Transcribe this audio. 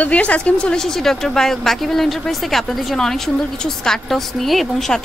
তো ভিউয়ার্স, আজকে আমি চলে এসেছি ডক্টর বাকিবিল্লাহ এন্টারপ্রাইজ থেকে আপনাদের জন্য অনেক সুন্দর কিছু স্কার্ট টপস নিয়ে এবং সাথে।